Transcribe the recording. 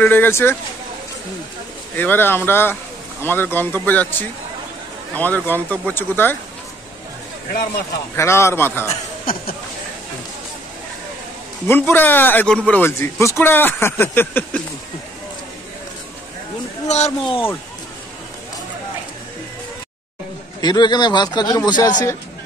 হয়ে গেছে। এবারে আমরা আমাদের গন্তব্যে যাচ্ছি। আমাদের গন্তব্য হচ্ছে কোথায়? ভেড়ার মাথা। ভেড়ার মাথা। গুনপুরা, গুনপুরা বলছি, ফুসকুড়া। গুনপুরার মোড়। হিরো এখানে ভাত খাওয়ার জন্য বসে আছে।